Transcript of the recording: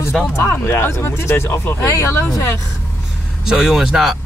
Spontaan. Ja, we moeten deze aflag Hey, hallo zeg. Zo jongens, nou.